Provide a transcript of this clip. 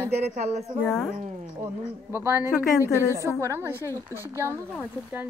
Dere tarlası var Ya. ya. Onun Çok Babaannemin gece enteresan. çok var ama şey ışık yandığı zaman çok gelmiyor.